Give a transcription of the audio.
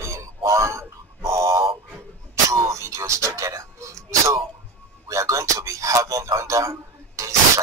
In one or two videos together. So we are going to be having under this.